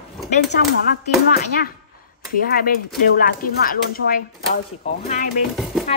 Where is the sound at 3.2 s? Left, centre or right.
Left.